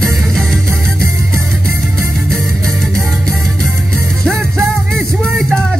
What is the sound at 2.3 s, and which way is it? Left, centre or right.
Music, centre.